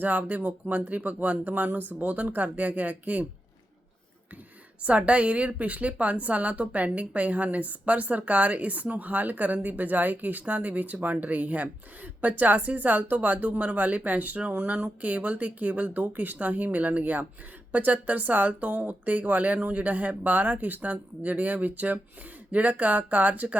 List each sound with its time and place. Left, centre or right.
0.0 s speech: right
4.8 s a woman's voice: right